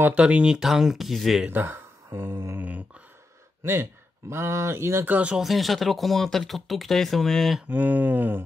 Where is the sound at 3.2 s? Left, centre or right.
Right.